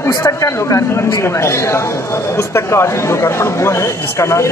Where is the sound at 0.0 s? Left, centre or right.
Left.